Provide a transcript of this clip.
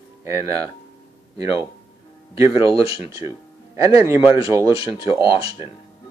And, you know, give it a listen to. And then you might as well listen to Austin.